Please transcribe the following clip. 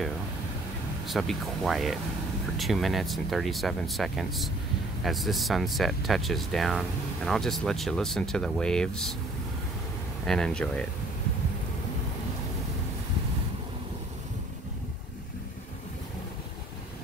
So be quiet for 2 minutes and 37 seconds as this sunset touches down, and I'll just let you listen to the waves and enjoy it.